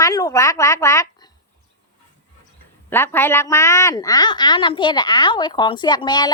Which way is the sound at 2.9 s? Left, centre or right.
Centre.